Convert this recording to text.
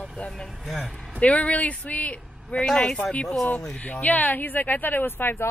Help them. And they were really sweet, very nice people. Only, to be honest. Yeah, he's like, I thought it was $5.